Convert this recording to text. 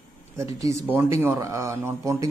that it is bonding or non-bonding.